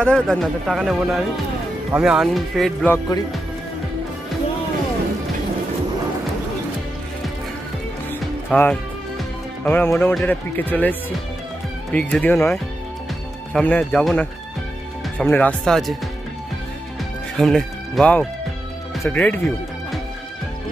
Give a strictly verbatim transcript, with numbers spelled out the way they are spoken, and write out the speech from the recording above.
না, টাকা নেবো না আমি, আমি আনপেড ব্লগ করি। আর আমরা মোটামুটি একটা পিকে চলে এসেছি, পিক যদিও নয়, সামনে যাব না, সামনে রাস্তা আছে সামনে। Wow, it's a great view.